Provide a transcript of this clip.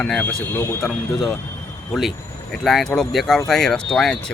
અને પછી બ્લોગ ઉતારવાનું જોતો ભૂલી, એટલે અહીંયા થોડોક દેકારો થાય, રસ્તો અહીંયા જ છે.